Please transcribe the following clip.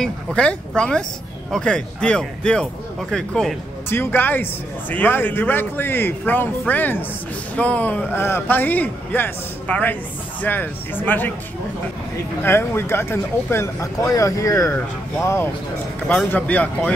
Okay, promise? Okay, deal, deal. Okay, cool. See you guys. See you, right, directly from France, from Paris. Yes. Paris. Yes. It's magic. And we got an open Akoya here. Wow. Acabaram de abrir a Akoya.